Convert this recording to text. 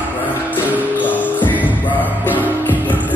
Round 10 o'clock. Ride, ride, keep the.